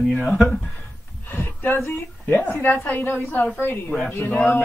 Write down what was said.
You know. Does he? Yeah. See, that's how you know he's not afraid of you. you know? Wraps his arm.